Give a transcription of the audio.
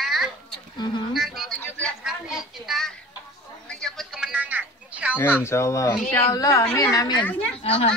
Nanti 17 April kita menjemput kemenangan. Insya Allah. Insya Allah. Insya Allah, amin, amin.